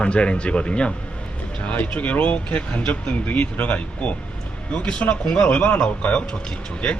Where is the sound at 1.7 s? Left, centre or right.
Left.